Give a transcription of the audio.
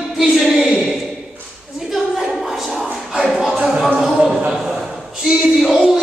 Pigeonnier. We don't like Marja. I brought her from home. She's the only